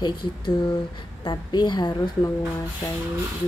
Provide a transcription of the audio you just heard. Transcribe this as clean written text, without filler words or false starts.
Kayak gitu. Tapi harus menguasai.